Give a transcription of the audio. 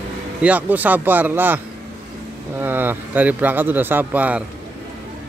Ya aku sabar lah. Nah, dari berangkat udah sabar.